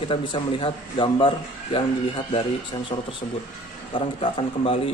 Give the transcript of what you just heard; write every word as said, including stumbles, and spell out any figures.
Kita bisa melihat gambar yang dilihat dari sensor tersebut. Sekarang kita akan kembali.